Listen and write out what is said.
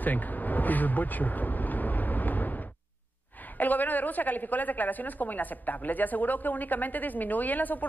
He's a butcher. El gobierno de Rusia calificó las declaraciones como inaceptables y aseguró que únicamente disminuyen las oportunidades.